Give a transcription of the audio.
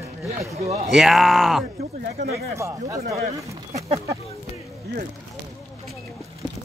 Ja! Piotr, jij kan naar rechts. Piotr naar rechts. Hier.